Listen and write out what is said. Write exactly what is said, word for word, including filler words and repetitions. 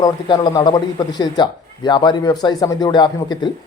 പ്രവർത്തിക്കാനുള്ള നടപടിയിൽ പ്രതിഷേധിച്ച വ്യാപാരി വ്യവസായി സമിതിയുടെ ആഭിമുഖ്യത്തിൽ.